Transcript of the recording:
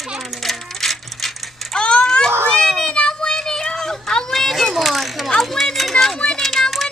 Oh, I'm winning, I'm winning, I'm winning. Come on, come on. I'm winning, I'm winning, I'm winning.